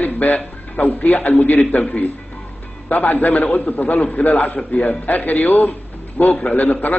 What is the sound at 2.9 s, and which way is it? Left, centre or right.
A man's voice, left.